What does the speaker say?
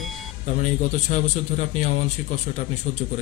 তার মানে এই গত 6 বছর ধরে আপনি অমানসিক কষ্টটা আপনি সহ্য করে।